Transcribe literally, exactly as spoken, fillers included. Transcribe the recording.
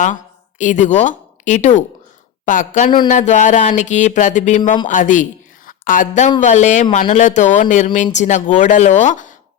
ఇదిగో ఇటు. పక్కనున్న ద్వారానికి ప్రతిబింబం అది. అద్దం వలె మణులతో నిర్మించిన గోడలో.